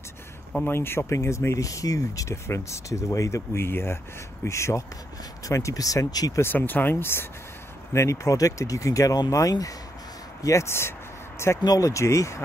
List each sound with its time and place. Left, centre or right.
0.7 s speech: left
6.4 s speech: left
7.9 s speech: left
10.4 s speech: left
11.6 s speech: left